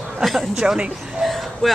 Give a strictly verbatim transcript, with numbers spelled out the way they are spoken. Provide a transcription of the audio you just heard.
Joni? Well,